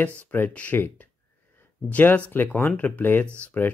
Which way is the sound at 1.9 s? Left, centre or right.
Left.